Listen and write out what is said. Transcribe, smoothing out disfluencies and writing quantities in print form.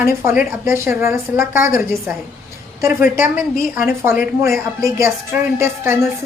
आणि फॉलेट आपल्या शरीराला का गरजेचं आहे? तर व्हिटॅमिन बी आणि फॉलेटमुळे आपले गॅस्ट्रो इंटेस्टायनल.